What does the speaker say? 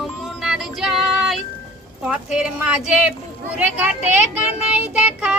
যমুনার জল। পথের মাঝে পুকুরে ঘাটে কানাই দেখা।